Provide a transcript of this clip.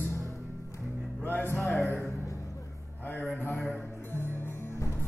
Rise higher, higher and higher.